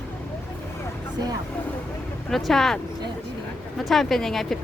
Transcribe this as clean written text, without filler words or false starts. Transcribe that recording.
แซ่บ รสชาติ แซ่บอีหลี รสชาติเป็นยังไงเผ็ด